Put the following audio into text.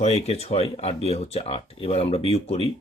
6 একে 6 আর 2 হচ্ছে 8। এবার আমরা বিয়োগ করি।